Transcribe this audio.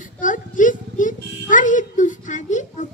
तो जिस दिन हर हिंदुस्तानी।